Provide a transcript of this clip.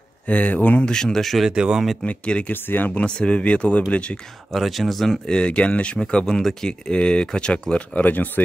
Onun dışında şöyle devam etmek gerekirse, yani buna sebebiyet olabilecek aracınızın genleşme kabındaki kaçaklar, aracın su